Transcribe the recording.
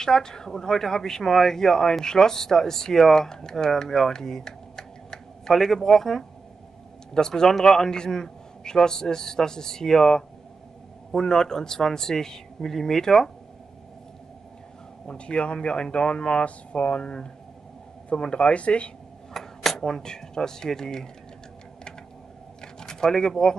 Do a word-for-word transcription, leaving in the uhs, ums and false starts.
Stadt und heute habe ich mal hier ein Schloss, da ist hier ähm, ja, die Falle gebrochen. Das Besondere an diesem Schloss ist, dass es hier hundertzwanzig Millimeter und hier haben wir ein Dornmaß von fünfunddreißig und da ist hier die Falle gebrochen.